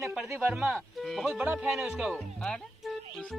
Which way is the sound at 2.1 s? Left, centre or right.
Centre.